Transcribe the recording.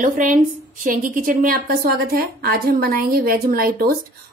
Hello friends, Shanky kitchen में आपका स्वागत है। आज हम बनाएंगे वेज मलाई टोस्ट।